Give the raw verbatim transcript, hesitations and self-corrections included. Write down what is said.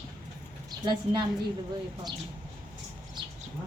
แล้วสินำอีกหรือเว้ยพ่อ